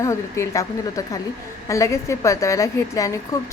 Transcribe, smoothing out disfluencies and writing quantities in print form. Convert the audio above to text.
तेल टाकून दिलं होतं खाली आणि लगेच ते परतवायला घेतले आणि खूप.